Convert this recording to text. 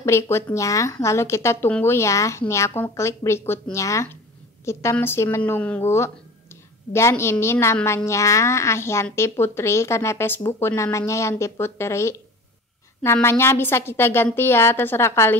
Berikutnya, lalu kita tunggu ya. Ini aku klik berikutnya. Kita masih menunggu. Dan ini namanya Ahyanti Putri, karena Facebookku namanya Yanti Putri. Namanya bisa kita ganti ya, terserah kalian.